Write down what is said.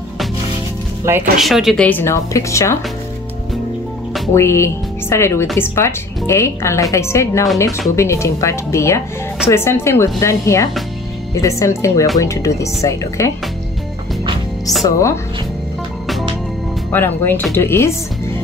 Like I showed you guys in our picture, we started with this part A, and like I said, now next we'll be knitting part B. Yeah? So the same thing we've done here is the same thing we are going to do this side, okay? So what I'm going to do is